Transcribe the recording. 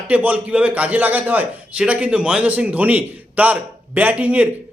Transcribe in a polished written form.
চারটে বল কীভাবে কাজে লাগাতে হয় সেটা কিন্তু মহেন্দ্র সিং ধোনি তার ব্যাটিংয়ের।